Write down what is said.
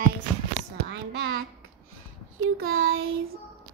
Guys, so I'm back. You guys.